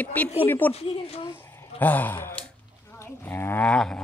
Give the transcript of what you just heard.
Piput, piput.